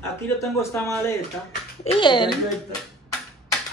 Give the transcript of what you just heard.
Aquí yo tengo esta maleta. ¿Y él?